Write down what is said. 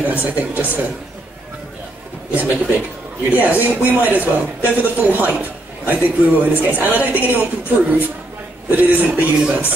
I think, just for... Let's make it big. Universe. Yeah, we might as well go for the full hype, I think we will in this case. And I don't think anyone can prove that it isn't the universe.